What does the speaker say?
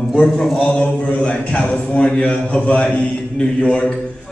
We're from all over, like California, Hawaii, New York.